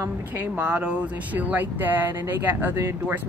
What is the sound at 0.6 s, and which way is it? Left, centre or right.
Speech, centre.